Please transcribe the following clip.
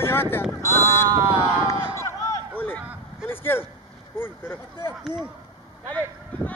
Llévate. Ah. Ole, con la izquierda. Uy, pero. Dale.